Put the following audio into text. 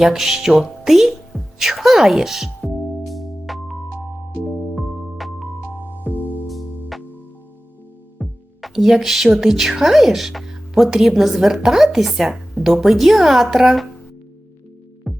Якщо ти чхаєш. Якщо ти чхаєш, потрібно звертатися до педіатра.